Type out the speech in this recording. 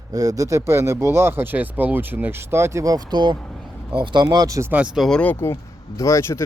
ДТП не була, хоча й Сполучених Штатів авто. Автомат 16-го року, 2,4.